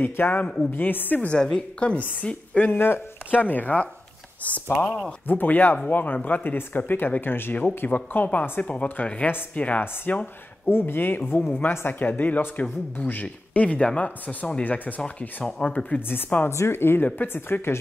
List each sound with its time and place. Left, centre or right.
0.0 s speech: left
1.3 s a woman's voice: centre
2.7 s speech: left
3.3 s speech: left
4.7 s a woman's voice: centre
5.2 s a woman's voice: left
10.7 s speech: left
15.0 s speech: centre
16.1 s speech: left
16.4 s speech: left